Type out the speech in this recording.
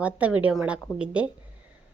ಅವತ್ತ ವಿಡಿಯೋ ಮಾಡೋಕೆ ಹೋಗಿದ್ದೆ.